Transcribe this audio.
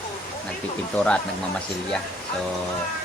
Nagpipintura at nagmamasilya. So,